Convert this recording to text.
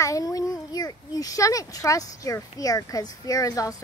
And when you shouldn't trust your fear, because fear is also